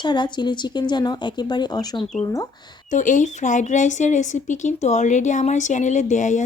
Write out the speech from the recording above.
ছাড়া chilli chicken যেন একেবারে অসম্পূর্ণ। তো এই ফ্রাইড রাইসের রেসিপি কিন্তু অলরেডি আমার চ্যানেলে দেয়াই।